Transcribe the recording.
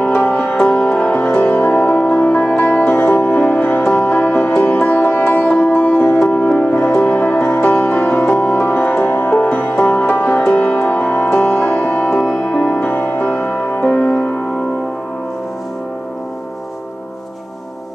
(no speech)